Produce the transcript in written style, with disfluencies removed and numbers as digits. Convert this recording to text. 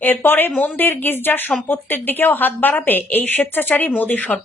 এরপরে মন্দির গির্জার সম্পত্তির দিকেও হাত বাড়াবে এই স্বেচ্ছাচারী মোদী সরকার।